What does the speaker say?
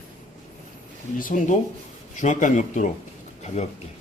이 손도 중압감이 없도록 가볍게.